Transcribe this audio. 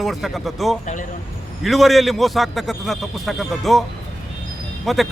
ಅಳವಡಿಸ್ತಕ್ಕಂಥದ್ದು, ಇಳುವರಿಯಲ್ಲಿ ಮೋಸ ಆಗ್ತಕ್ಕಂಥದ್ದನ್ನ ತಪ್ಪಿಸ್ತಕ್ಕಂಥದ್ದು ಮತ್ತು.